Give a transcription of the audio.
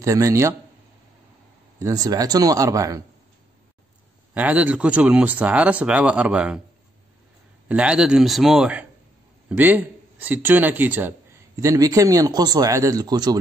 8، إذن 47. عدد الكتب المستعارة 47. العدد المسموح به 60 كتاب. إذن بكم ينقص عدد الكتب؟